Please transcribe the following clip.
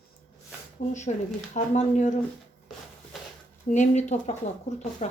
Bunu şöyle bir harmanlıyorum. Nemli toprakla kuru toprak.